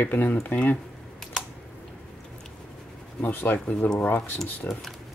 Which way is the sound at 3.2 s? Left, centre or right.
Left.